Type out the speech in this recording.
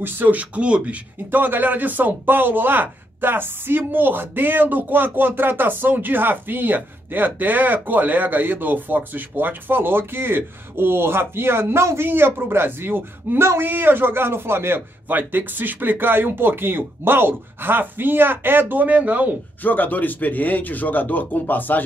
Os seus clubes. Então a galera de São Paulo lá tá se mordendo com a contratação de Rafinha. Tem até colega aí do Fox Sports que falou que o Rafinha não vinha pro Brasil, não ia jogar no Flamengo. Vai ter que se explicar aí um pouquinho. Mauro, Rafinha é do Mengão. Jogador experiente, jogador com passagem.